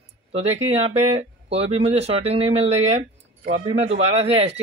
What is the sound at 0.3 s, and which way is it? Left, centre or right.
Speech, right.